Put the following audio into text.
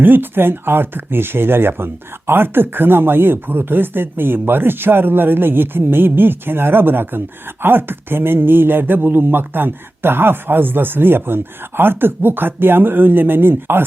Lütfen artık bir şeyler yapın. Artık kınamayı, protesto etmeyi, barış çağrılarıyla yetinmeyi bir kenara bırakın. Artık temennilerde bulunmaktan daha fazlasını yapın. Artık bu katliamı önlemenin